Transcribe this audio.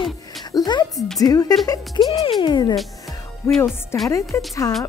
Let's do it again. We'll start at the top.